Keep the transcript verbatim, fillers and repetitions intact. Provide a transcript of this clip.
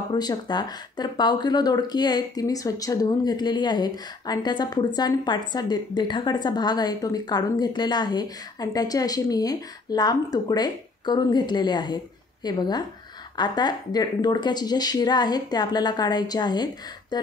वापरू शकता. तर पाव किलो दोडकी आहे ती मी स्वच्छ धुवून घेतलेली आहेत आणि त्याचा पुढचा आणि पाठचा दे देठाकडचा भाग आहे तो मी काढून घेतलेला आहे आणि त्याचे असे मी हे लांब तुकडे करून घेतलेले आहेत. हे बघा, आता दोडक्याची ज्या शिरा आहेत त्या आपल्याला काढायच्या आहेत. तर.